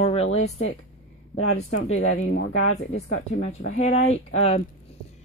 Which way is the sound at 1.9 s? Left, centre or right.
Left.